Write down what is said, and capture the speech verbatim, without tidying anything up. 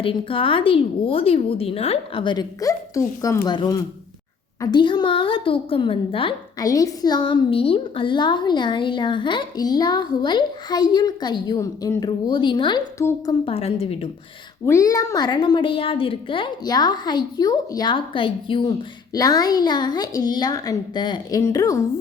காதில் ஓதி ஊதினால் அவருக்கு தூக்கம் வரும். அதிகமாக தூக்கம் வந்தால் அலிஃப் லாம் மீம் அல்லாஹு லா இலாஹ இல்லாஹுவல் ஹய்யுல் கய்யூம் என்று ஓதினால் தூக்கம் பறந்துவிடும். உள்ளம் மரணமடையாதிருக்க யா ஹய்யூ யா கய்யூம் லா இலாஹ இல்லா அன்த என்று.